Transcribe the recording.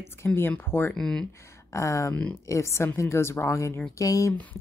Can be important if something goes wrong in your game.